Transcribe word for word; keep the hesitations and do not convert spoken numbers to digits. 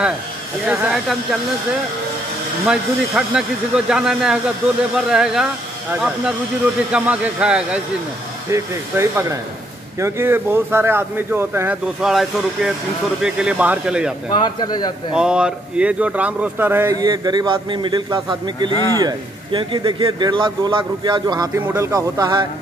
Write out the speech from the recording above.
है। ऐसे आइटम चलने से मजदूरी खटना किसी को जाना नहीं होगा, दो लेबर रहेगा, अपना रोजी रोटी कमा के खाएगा इसी में। ठीक ठीक, सही पकड़े हैं, क्योंकि बहुत सारे आदमी जो होते हैं दो सौ अढ़ाई सौ रुपये तीन सौ रुपये के लिए बाहर चले जाते हैं, बाहर चले जाते हैं। और ये जो ड्राम रोस्टर है ये गरीब आदमी, मिडिल क्लास आदमी के लिए ही है, क्योंकि देखिए डेढ़ लाख दो लाख रुपया जो हाथी मॉडल का होता है।